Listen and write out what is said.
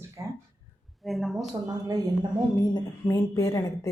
இருக்கேன். என்னமோ சொன்னாங்களே, என்னமோ மீன் பேர் எனக்கு.